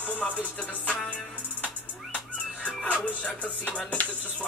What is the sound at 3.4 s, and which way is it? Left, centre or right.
Music, left.